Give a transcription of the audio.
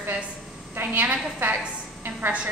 Dynamic effects, and pressure.